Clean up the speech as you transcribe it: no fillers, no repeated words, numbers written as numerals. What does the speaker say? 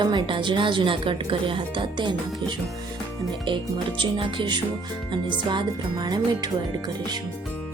ટમેટાં ઝીણા ઝીણા કટ કર્યા હતા તે નાખીશું અને એક મરચી નાખીશું અને સ્વાદ પ્રમાણે મીઠું એડ કરીશું.